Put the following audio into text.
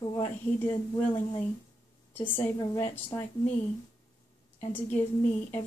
For what he did willingly to save a wretch like me, and to give me.